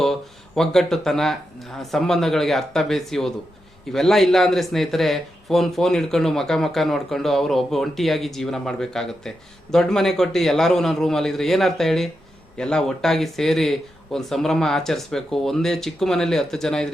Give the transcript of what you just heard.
ಒಗ್ಗಟ್ಟುತನ, ಸಂಬಂಧಗಳಿಗೆ ಅರ್ಥ ಬೇಸಿಯೋದು, ಇವೆಲ್ಲ ಇಲ್ಲ ಅಂದರೆ ಸ್ನೇಹಿತರೆ, ಫೋನ್ ಫೋನ್ ಹಿಡ್ಕೊಂಡು ಮಕ ಮಕ ನೋಡ್ಕೊಂಡು ಅವರು ಒಬ್ಬ ಒಂಟಿಯಾಗಿ ಜೀವನ ಮಾಡಬೇಕಾಗತ್ತೆ. ದೊಡ್ಡ ಮನೆ ಕೊಟ್ಟು ಎಲ್ಲರೂ ಒಂದೊಂದು ರೂಮಲ್ಲಿ ಇದ್ರೆ ಏನರ್ಥ ಹೇಳಿ? ಎಲ್ಲ ಒಟ್ಟಾಗಿ ಸೇರಿ ಒಂದು ಸಂಭ್ರಮ ಆಚರಿಸ್ಬೇಕು. ಒಂದೇ ಚಿಕ್ಕ ಮನೇಲಿ 10 ಜನ ಇದ್ರೆ.